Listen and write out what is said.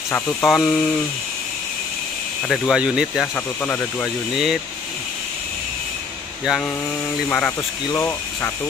1 ton ada 2 unit ya, 1 ton ada 2 unit. Yang 500 kilo satu,